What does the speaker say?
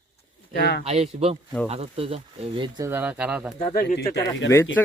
आहे शुभम. हो. आता तुझा व्हेजचा जरा करा आता. दादा, व्हेजचं करा. व्हेजचं.